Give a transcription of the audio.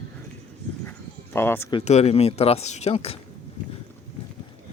Палац культури імені Тараса Шевченка.